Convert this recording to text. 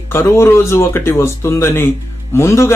కరువు రోజు ఒకటి వస్తుందని ముందుగా.